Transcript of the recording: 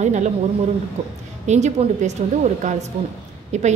மாதிரி நல்லா மொறு மொறுன்னு இருக்கும். இஞ்சி பூண்டு பேஸ்ட் வந்து ஒரு 1/4 ஸ்பூன். இப்போ.